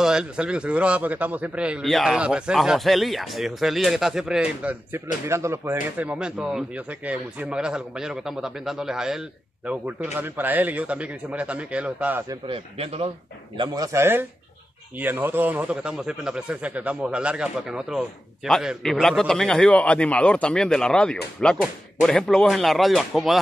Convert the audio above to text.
Selvin Figueroa, porque estamos siempre en y a José Elías. Y José Elías, que está siempre mirándolos pues en este momento. Y yo sé que muchísimas gracias al compañero que estamos también dándoles a él, la cultura también para él, y yo también, que muchísimas gracias también, que él los está siempre viéndolos. Y le damos gracias a él. Y a nosotros que estamos siempre en la presencia, que damos la larga para que nosotros siempre... Y Flaco también ha sido animador también de la radio. Flaco, por ejemplo, vos en la radio, ¿cómo das